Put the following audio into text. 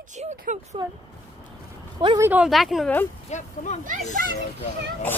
What are we going back in the room? Yep, come on.